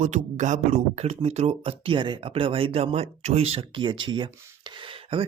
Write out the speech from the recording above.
બધું ગાબડું ખેડૂત મિત્રો અત્યારે આપણે વાયદામાં જોઈ શકીએ છીએ. હવે.